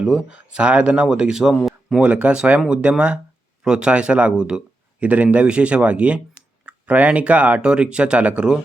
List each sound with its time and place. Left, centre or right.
0.0 s speech: centre
1.5 s a sound: centre
2.0 s speech: centre